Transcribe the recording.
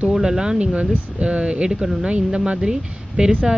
தோலெல்லாம் நீங்கள் வந்து எடுக்கணும்னா இந்த மாதிரி பெருசாக.